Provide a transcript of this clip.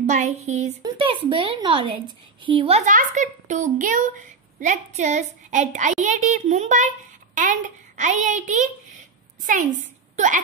By his impeccable knowledge, he was asked to give lectures at IIT Mumbai and IIT Science to